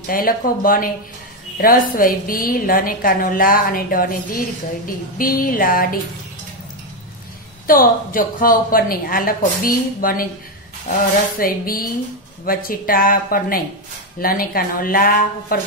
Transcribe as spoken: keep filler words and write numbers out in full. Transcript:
તો લખો બને રસવઈ બી, લને કાનો લા અને ડ ને દીર્ઘ ડી, બી લાડી. તો જો ખ ઉપર નહીં, આ લખો બી, બને રસવઈ બી, પછી ટા પર નહીં, લને કાનો લા ઉપર.